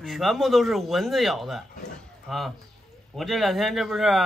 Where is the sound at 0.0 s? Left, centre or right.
Centre.